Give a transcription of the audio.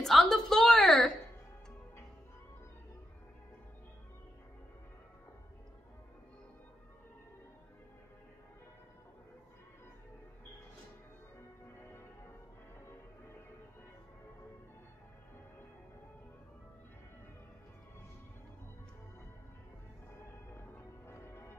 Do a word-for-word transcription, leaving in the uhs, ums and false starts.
It's on the floor.